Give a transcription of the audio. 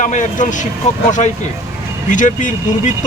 নামে একজন শিক্ষক মশাইকে বিজেপির দুর্বৃত্ত।